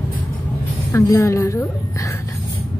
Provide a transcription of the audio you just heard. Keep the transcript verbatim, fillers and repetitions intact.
Naglalaro.